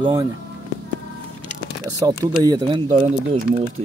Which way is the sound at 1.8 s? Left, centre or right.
Centre.